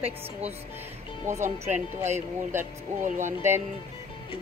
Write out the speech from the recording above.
Specs was on trend, so I wore that oval one. Then.